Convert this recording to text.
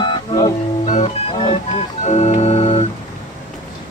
No. No, please.